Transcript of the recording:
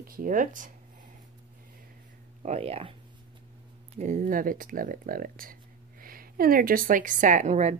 Cute. Oh yeah. Love it, love it, love it. And they're just like satin red.